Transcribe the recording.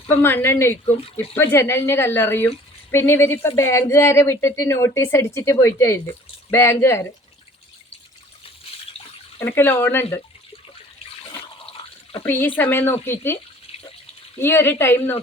ഇപ്പം മണ്ണെണ്ണ ഒഴിക്കും, ഇപ്പം ജനലിന് കല്ലെറിയും. പിന്നെ ഇവരിപ്പം ബാങ്കുകാരെ വിട്ടിട്ട് നോട്ടീസ് അടിച്ചിട്ട് പോയിട്ടേ ബാങ്കുകാർ. എനിക്ക് ലോണുണ്ട്. അപ്പം ഈ സമയം നോക്കിയിട്ട്, ഈ ഒരു ടൈം നോക്കി.